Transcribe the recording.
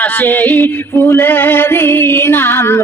সেই ফুলেরই নাম।